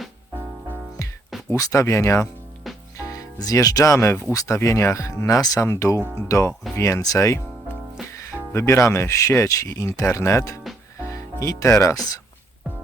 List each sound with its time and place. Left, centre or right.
1.5 s speech: left
1.8 s speech: left
3.1 s speech: left
5.5 s speech: left
6.3 s speech: left
6.7 s speech: left
7.0 s speech: left